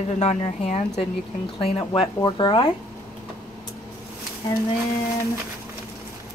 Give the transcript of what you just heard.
It on your hands and you can clean it wet or dry. And then